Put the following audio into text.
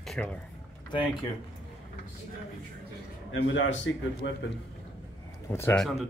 Killer. Thank you. And with our secret weapon. What's that?